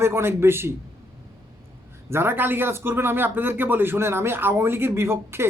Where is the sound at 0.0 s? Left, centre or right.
Right.